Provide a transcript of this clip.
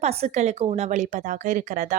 பசுக்களுக்கு உணவளிப்பதாக இருக்கிறது.